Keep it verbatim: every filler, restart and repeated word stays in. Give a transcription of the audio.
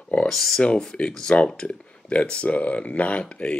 or self-exalted. That's uh, not a